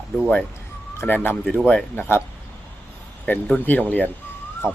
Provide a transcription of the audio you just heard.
ด้วย คะแนนนำอยู่ด้วยนะครับ เป็นรุ่นพี่โรงเรียนของ